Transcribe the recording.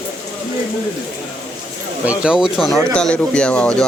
ભાઈ, 1448 રૂપિયા ભાવ જો.